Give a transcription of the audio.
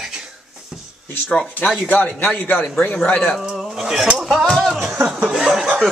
He's strong. Now you got him. Now you got him. Bring him right up. Okay.